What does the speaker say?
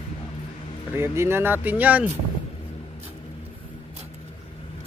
Ready na natin yan.